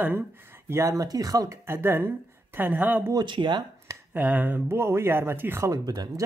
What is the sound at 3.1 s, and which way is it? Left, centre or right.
Speech, right.